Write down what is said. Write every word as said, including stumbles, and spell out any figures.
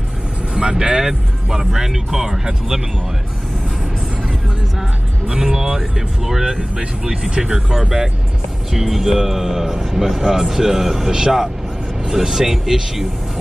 My dad bought a brand new car, had to lemon law it. What is that? Lemon law in Florida is basically if you take your car back to the uh, to the shop for the same issue.